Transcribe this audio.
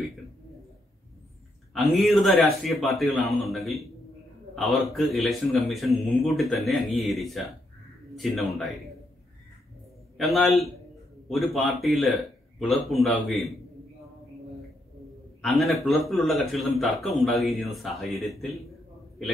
ഉപയോഗിക്കണം. അംഗീകൃത രാഷ്ട്രീയ പാർട്ടികളാണെന്നുണ്ടെങ്കിൽ അവർക്ക് ഇലക്ഷൻ കമ്മീഷൻ മുൻകൂട്ടി തന്നെ അംഗീകരിച്ച ചിഹ്നമുണ്ടായിരിക്കും. എന്നാൽ ഒരു പാർട്ടിയിൽ പിളർപ്പുണ്ടാവുകയും അങ്ങനെ പിളർപ്പിലുള്ള കക്ഷികൾ തമ്മിൽ തർക്കം ഉണ്ടാകുകയും ചെയ്യുന്ന സാഹചര്യത്തിൽ.